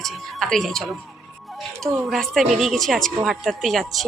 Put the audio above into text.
তাড়াতাড়ি যাই চলো। তো রাস্তায় বেরিয়ে গেছি, আজকেও হাঁটতে হাঁটতে যাচ্ছি।